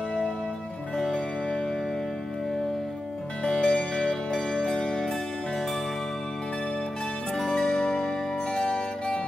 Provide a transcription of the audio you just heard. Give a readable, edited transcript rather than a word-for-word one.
(no speech)